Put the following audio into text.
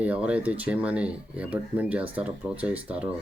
ఎవరైతే చేయమని అబెట్మెంట్ చేస్తారో, ప్రోత్సహిస్తారో.